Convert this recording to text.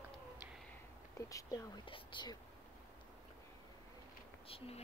Deci da, uitați ce... Și nu.